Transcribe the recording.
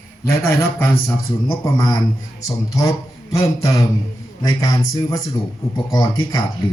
และได้รับการสนับสนุนงบประมาณสมทบเพิ่มเติมในการซื้อวัสดุอุปกรณ์ที่ขาดเหลือ